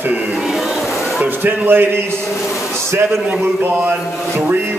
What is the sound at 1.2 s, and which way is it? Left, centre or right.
Speech, right.